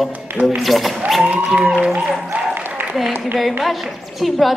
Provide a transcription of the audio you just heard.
Really enjoyed it. Thank you. Thank you very much. Team Broadway.